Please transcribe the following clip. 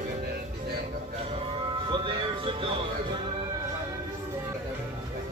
Well, there's a dog.